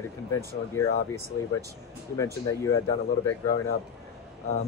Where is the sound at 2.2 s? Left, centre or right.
Centre.